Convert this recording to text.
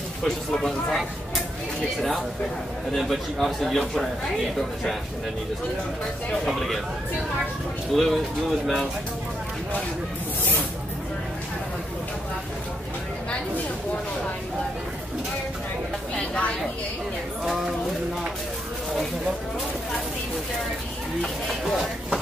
Push this little button top, kicks it out, and then, but you, obviously you don't put it, you throw it in the trash, and then you just pump it again. Blue his mouth. Imagine being born on 9/11. We do not.